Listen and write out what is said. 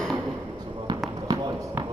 Tutkimus on ratkaisu taas laillista.